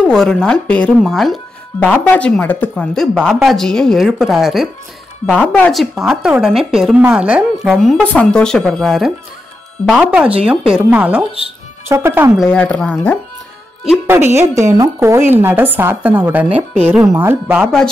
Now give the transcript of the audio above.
ஒரு நாள் பெருமாள் பாபாஜி மடத்துக்கு வந்து பாபாஜியை எழுப்புறாரு. பாபாஜி பார்த்த உடனே பெருமாளை ரொம்ப சந்தோஷப்படுறாரு. பாபாஜியும் பெருமாளும் சொக்கட்டாம் விளையாடுறாங்க. இப்படியே தினம் கோயில் நட சாத்தின உடனே பெருமாள் பாபாஜி